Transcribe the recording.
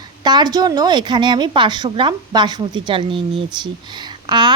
তার জন্য এখানে আমি 500 গ্রাম বাসমতি চাল নিয়ে নিয়েছি। আর